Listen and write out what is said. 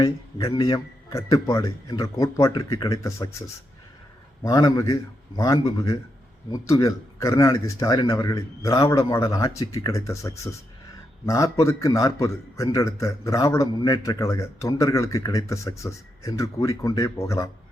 கண்ணியம், கட்டுப்பாடு என்ற கோட்பாட்டிற்கு கிடைத்த சக்சஸ். மானமிகு மாண்புமிகு முத்துவேல் கருணாநிதி ஸ்டாலின் அவர்களின் திராவிட மாடல் ஆட்சிக்கு கிடைத்த சக்சஸ். 40க்கு 40 வென்றெடுத்த திராவிட முன்னேற்றக் கழக தொண்டர்களுக்கு கிடைத்த சக்சஸ் என்று கூறிக்கொண்டே போகலாம்.